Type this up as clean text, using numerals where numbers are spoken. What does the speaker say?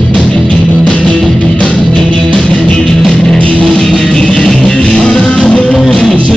(no speech)